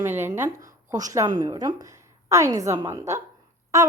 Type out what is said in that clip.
Hoşlanmıyorum. Aynı zamanda.